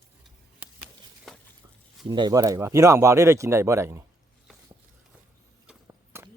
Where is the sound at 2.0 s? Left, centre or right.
Centre.